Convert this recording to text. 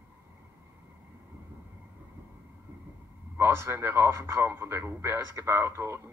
Was, wenn der Hafenkran von der UBS gebaut worden